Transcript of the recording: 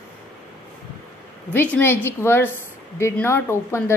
Which magic verse did not open the